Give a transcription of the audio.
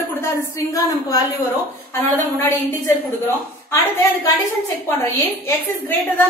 கொடுத்தா அது ஸ்ட்ரிங்கா நமக்கு வேல்யூ வரும். அதனாலதான் முன்னாடி இன்டிஜர் கொடுக்குறோம். அடுத்து அந்த கண்டிஷன் செக் பண்றோம். If x is greater than